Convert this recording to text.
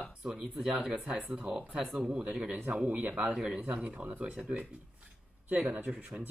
索尼自家的这个蔡司头，蔡司55的这个人像55 1.8的这个人像镜头呢做一些对比。这个呢就是纯。